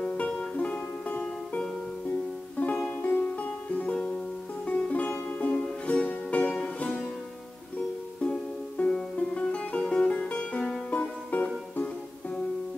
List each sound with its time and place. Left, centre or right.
0.6 s music: left
8.2 s music: centre